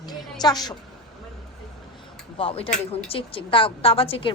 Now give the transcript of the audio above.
400। বাহ, এটা দেখুন চেক চেক দাবা চেকের।